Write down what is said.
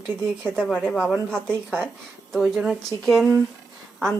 রুটি দিয়ে খেতে পারে, বাবান ভাতেই খায়, তো ওই জন্য চিকেন।